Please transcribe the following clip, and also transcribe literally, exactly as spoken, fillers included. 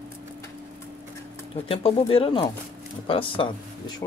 Não tem tempo pra bobeira não. É palhaçada. Deixa eu